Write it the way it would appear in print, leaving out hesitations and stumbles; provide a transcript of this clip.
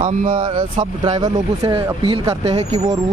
हम सब ड्राइवर लोगों से अपील करते हैं कि वो।